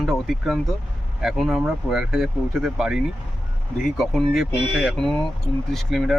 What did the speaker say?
অতিক্রান্ত, এখনও আমরা প্রয়াগরাজে পৌঁছতে পারিনি। দেখি কখন গিয়ে পৌঁছাই। এখনও 29 কিলোমিটার।